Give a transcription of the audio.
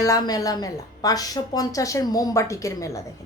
মেলা মেলা মেলা, 550-এর মোমবাটিকের মেলা দেখেন।